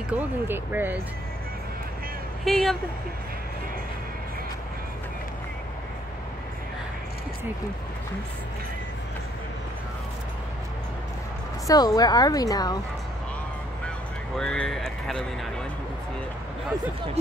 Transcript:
Golden Gate Bridge. Hang up the taking pictures. So, where are we now? We're at Catalina Island. You can see it across the